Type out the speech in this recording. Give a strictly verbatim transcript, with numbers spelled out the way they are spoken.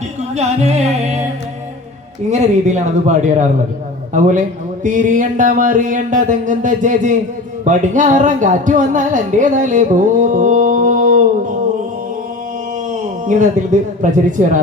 കുഞ്ഞാനേ. ഇങ്ങനെ രീതിയിലാണ് അത് പാടി വരാറുള്ളത്. അതുപോലെ തിരിയണ്ട മറിയണ്ട തെങ്ങുന്ന ചേച്ചി, പടിഞ്ഞാറാം കാറ്റ് വന്നാൽ എന്റെ തലേ പോ, ഇങ്ങനെ തരത്തിൽ ഇത് പ്രചരിച്ചു വരാറുണ്ട്.